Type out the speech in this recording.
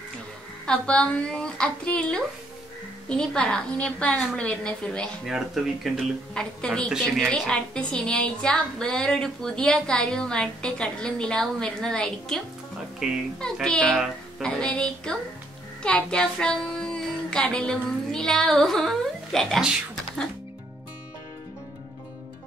അപ്പം അത്രയേ ഉള്ളൂ. ഇനി പറ, ഇനി എപ്പോഴാണ് നമ്മൾ വരുന്നത് ഫിർവേ? അടുത്ത വീക്കെൻഡിൽ, അടുത്ത ശനിയാഴ്ച വേറൊരു പുതിയ കാര്യവുമായിട്ട് കടലും നിലാവും വരുന്നതായിരിക്കും. ഓക്കെ, അതുവരേക്കും ടാറ്റ ഫ്രം കടലും നിലാവും. ടാറ്റ.